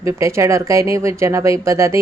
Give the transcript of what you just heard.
बिबट्याच्या डरकाळीने व जनाबाई बदादे.